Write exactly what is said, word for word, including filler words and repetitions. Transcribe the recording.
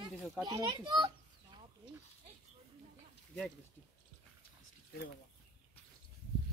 काठी. घ्या इकडे स्टिक. स्टिक रे बाबा.